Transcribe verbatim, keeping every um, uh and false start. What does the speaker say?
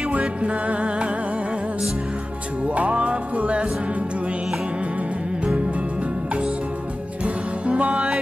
Witness to our pleasant dreams. My